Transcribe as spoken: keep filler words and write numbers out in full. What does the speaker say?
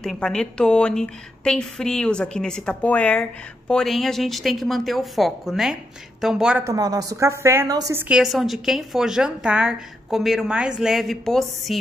Tem panetone, tem frios aqui nesse Tupperware, porém a gente tem que manter o foco, né? Então bora tomar o nosso café, não se esqueçam de quem for jantar, comer o mais leve possível.